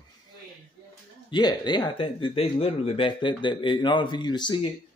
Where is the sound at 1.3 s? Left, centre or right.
Centre.